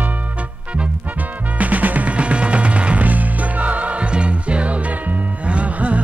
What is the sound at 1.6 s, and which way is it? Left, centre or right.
Music, right.